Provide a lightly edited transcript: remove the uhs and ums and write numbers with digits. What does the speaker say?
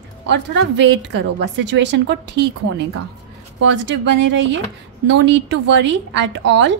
और थोड़ा वेट करो बस सिचुएशन को ठीक होने का। पॉजिटिव बने रहिए, no need to worry at all.